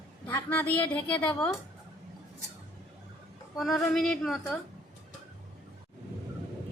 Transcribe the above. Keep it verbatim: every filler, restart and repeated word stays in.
ঢাকনা দিয়ে ঢেকে দেব পনেরো মিনিট মতো।